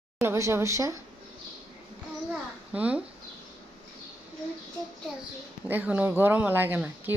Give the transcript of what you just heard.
বসে বসে। দেখুন ওর গরমও লাগে না কি।